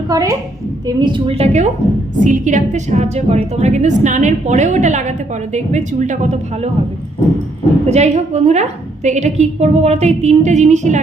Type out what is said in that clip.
করে, তেমনি চুলটাকেও সিল্কি রাখতে সাহায্য করে। তোমরা কিন্তু স্নানের পরেও এটা লাগাতে পারো, দেখবে চুলটা কত ভালো হবে। তো যাই হোক বন্ধুরা, তো এটা কি করবো বলো তো, এই তিনটে জিনিসই।